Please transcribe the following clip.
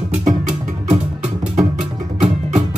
(no speech)